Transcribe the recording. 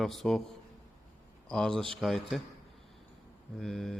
Soğuk arıza şikayeti.